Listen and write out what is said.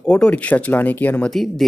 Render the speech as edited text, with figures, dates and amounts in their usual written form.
Auto rickshaw चलाने की अनुमति दे।